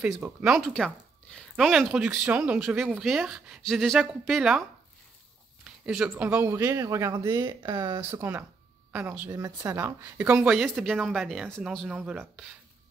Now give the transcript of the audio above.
Facebook. Mais en tout cas, longue introduction, donc je vais ouvrir. J'ai déjà coupé là. Et on va ouvrir et regarder ce qu'on a. Alors, je vais mettre ça là. Et comme vous voyez, c'était bien emballé, hein, c'est dans une enveloppe.